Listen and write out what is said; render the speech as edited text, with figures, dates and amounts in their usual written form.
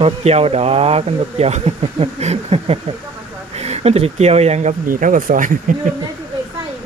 บ่เกี่ยวดอกมันบ่เกี่ยว มันจะไปเกี่ยวหยังกับหนี้ ธ.ก.ส. ยืมเนี่ยสิไปใส่